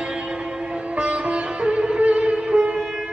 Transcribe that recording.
(no speech)